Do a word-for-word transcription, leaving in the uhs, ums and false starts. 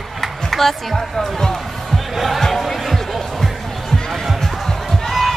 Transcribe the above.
Bless you.